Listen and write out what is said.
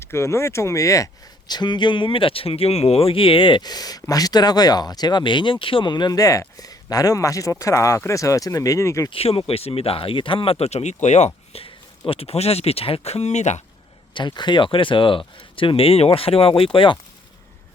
그 농협 종묘에 청경무입니다. 청경무. 이게 맛있더라고요. 제가 매년 키워 먹는데 나름 맛이 좋더라. 그래서 저는 매년 이걸 키워 먹고 있습니다. 이게 단맛도 좀 있고요. 또 보시다시피 잘 큽니다. 잘 커요. 그래서 저는 매년 이걸 활용하고 있고요.